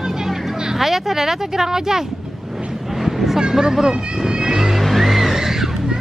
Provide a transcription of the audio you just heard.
Ayo Teh Deda tuh girang ojai. Sok buru-buru.